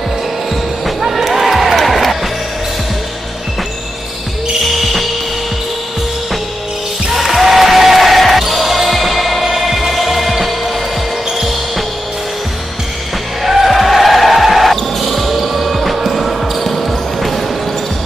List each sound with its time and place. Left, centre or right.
1.0 s a sound: centre
4.6 s music: centre
7.2 s basketball bounce: centre
13.4 s music: centre
13.7 s basketball bounce: centre